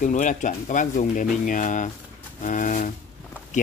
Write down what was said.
Tương đối là chuẩn, các bác dùng để mình.